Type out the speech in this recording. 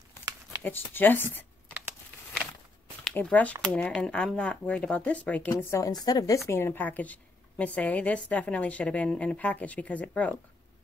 It's just a brush cleaner, and I'm not worried about this breaking. So instead of this being in a package, Miss A, this definitely should have been in a package because it broke.